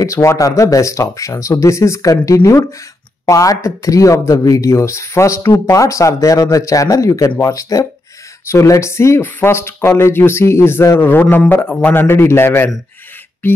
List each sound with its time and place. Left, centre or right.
0.0 s a man's voice: left